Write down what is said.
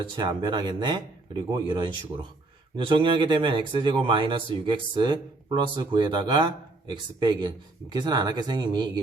자체 안 변하겠네. 그리고 이런 식으로. 이제 정리하게 되면 x제곱 마이너스 6x 플러스 9에다가 x 빼기 1. 계산 안 할게, 선생님이. 이게.